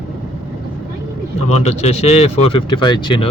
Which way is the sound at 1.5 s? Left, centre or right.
Left.